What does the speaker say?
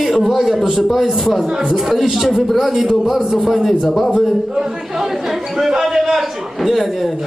Uwaga, proszę Państwa, zostaliście wybrani do bardzo fajnej zabawy. Zmywanie naczyń! Nie, nie, nie.